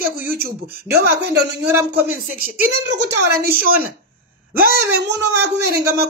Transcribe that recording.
KuYouTube ndo vakuenda unonyora mucomment section. Ini ndiri kutaura neShona, vave vemuno vakuverenga.